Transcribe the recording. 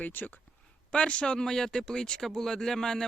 Перша он моя тепличка була для мене.